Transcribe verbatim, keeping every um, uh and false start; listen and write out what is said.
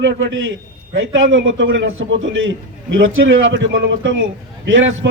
ఉన్నటువంటి రైతాంగం మొత్తం కూడా నష్టపోతుంది. మీరు వచ్చారు కాబట్టి మనం మొత్తము బీఆర్ఎస్.